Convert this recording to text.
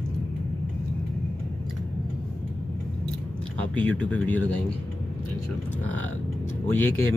आपकी यूट्यूब पे वीडियो लगाएंगे इंशाअल्लाह। वो ये कि।